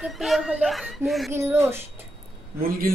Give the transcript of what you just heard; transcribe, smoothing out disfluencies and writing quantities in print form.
প্রিয় হলো মুরগির রোস্ট। মুরগির।